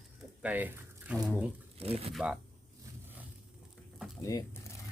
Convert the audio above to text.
อกไก่ถุงละ 10 บาท อันนี้